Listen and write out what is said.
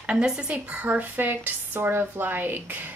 And this is a perfect sort of like